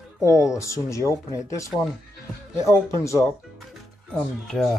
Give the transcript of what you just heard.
all as soon as you open it. This one, it opens up and